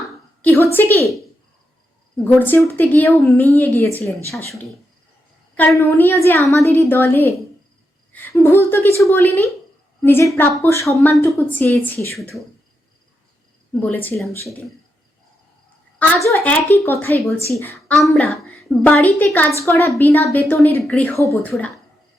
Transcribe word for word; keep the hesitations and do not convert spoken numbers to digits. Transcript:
কি হচ্ছে কি? গর্জে উঠতে গিয়েও মিইয়ে গিয়েছিলেন শাশুড়ি, কারণ উনিও যে আমাদেরই দলে। ভুল তো কিছু বলিনি, নিজের প্রাপ্য সম্মানটুকু চেয়েছি শুধু, বলেছিলাম সেদিন। আজও একই কথাই বলছি, আমরা বাড়িতে কাজ করা বিনা বেতনের গৃহবধূরা।